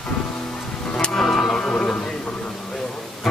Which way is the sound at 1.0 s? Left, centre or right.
Centre.